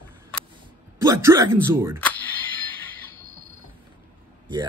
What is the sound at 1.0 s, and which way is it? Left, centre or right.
Speech, centre.